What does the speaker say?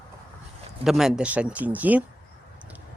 Домен де Шантіньї.